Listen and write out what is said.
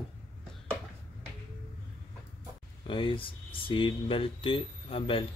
ഈ seat belt, ആ belt.